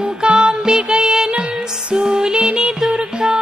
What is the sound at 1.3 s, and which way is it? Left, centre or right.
Music, right.